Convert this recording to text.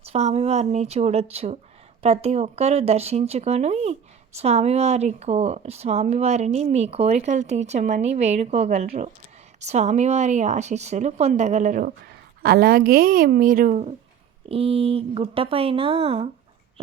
స్వామివారిని చూడొచ్చు. ప్రతి ఒక్కరూ దర్శించుకొని స్వామివారిని మీ కోరికలు తీర్చమని వేడుకోగలరు. స్వామివారి ఆశీస్సులు పొందగలరు. అలాగే మీరు ఈ గుట్టపైన.